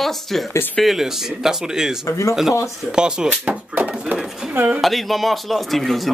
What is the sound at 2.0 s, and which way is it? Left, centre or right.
Speech, left.